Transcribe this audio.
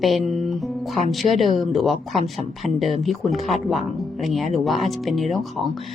เป็นความเชื่อเดิม หรือว่าความสัมพันธ์เดิมที่คุณคาดหวังอะไรเงี้ยหรือว่าอาจจะเป็นในเรื่องของ